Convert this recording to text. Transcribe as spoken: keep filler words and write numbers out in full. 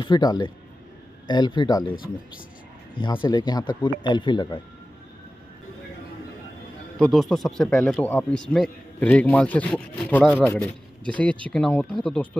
एल्फी डाले, एल्फी डाले इसमें, यहाँ से लेके यहाँ तक पूरी एल्फी लगाए। तो दोस्तों सबसे पहले तो आप इसमें रेगमाल से इसको थोड़ा रगड़े, जैसे ये चिकना होता है तो दोस्तों।